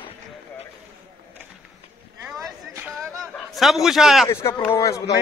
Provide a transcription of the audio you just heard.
सब कुछ आया। इसका परफॉर्मेंस बताओ।